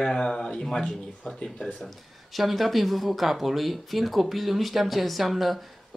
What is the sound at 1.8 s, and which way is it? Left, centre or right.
Speech, centre.